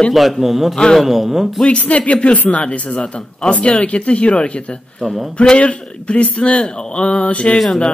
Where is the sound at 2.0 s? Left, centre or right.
Left.